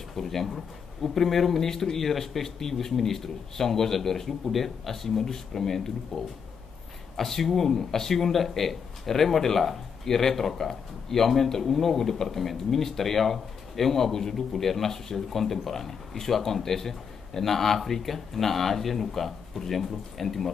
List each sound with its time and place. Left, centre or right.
0.1 s speech: centre
1.7 s speech: centre